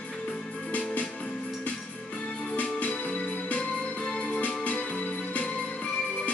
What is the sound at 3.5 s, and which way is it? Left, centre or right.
Music, left.